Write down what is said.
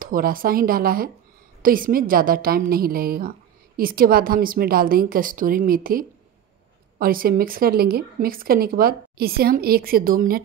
थोड़ा सा ही डाला है, तो इसमें ज़्यादा टाइम नहीं लगेगा। इसके बाद हम इसमें डाल देंगे कस्तूरी मेथी और इसे मिक्स कर लेंगे। मिक्स करने के बाद इसे हम 1 से 2 मिनट।